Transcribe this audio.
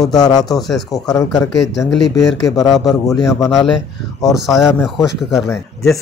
धार हाथों से इसको खरल करके जंगली बेर के बराबर गोलियां बना लें और साया में खुश्क कर लें। जिस।